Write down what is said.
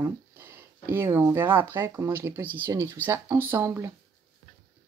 Et on verra après comment je les positionne et tout ça ensemble.